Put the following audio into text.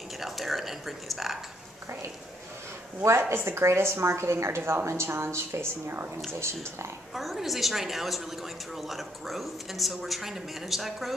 Get out there and bring things back. Great. What is the greatest marketing or development challenge facing your organization today? Our organization right now is really going through a lot of growth, and so we're trying to manage that growth.